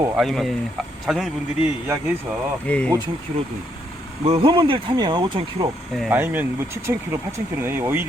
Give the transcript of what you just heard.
아니면 예. 자녀분들이 이야기해서 예. 5,000km든 뭐 험한 데를 타면 5,000km 예. 아니면 뭐 7,000km, 8,000km 오일.